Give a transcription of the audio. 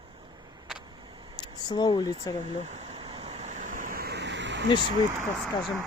Slowly це роблю. Не швидко, скажімо.